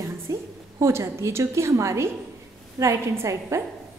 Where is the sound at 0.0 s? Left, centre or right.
Right.